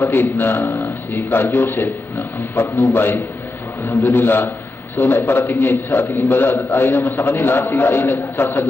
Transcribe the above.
Kapatid na si Ka Joseph na ang patnubay, alhamdulillah. So naiparating niya ito sa ating imbadad at ayon naman sa kanila, sila ay nagsasagawa.